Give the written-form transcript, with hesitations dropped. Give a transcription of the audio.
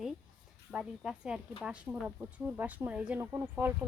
বাড়ির কাছে আর কি বাঁশমুড়া, প্রচুর বাঁশমুড়া, এই জন্য কোনো ফল টল।